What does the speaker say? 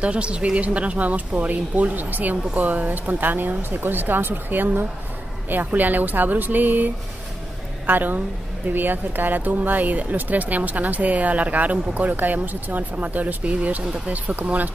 Todos nuestros vídeos siempre nos movemos por impulsos así un poco espontáneos, de cosas que van surgiendo. A Julián le gustaba Bruce Lee, Aaron vivía cerca de la tumba y los tres teníamos ganas de alargar un poco lo que habíamos hecho en el formato de los vídeos, entonces fue como una